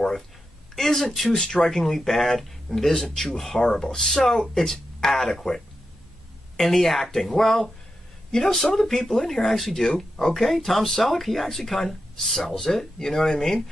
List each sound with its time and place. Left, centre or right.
0.7 s speech: centre
1.3 s speech: centre